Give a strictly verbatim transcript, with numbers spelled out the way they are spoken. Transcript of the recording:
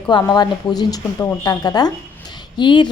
అమ్మవారిని పూజించుకుంటూ ఉంటాం కదా. ఈ.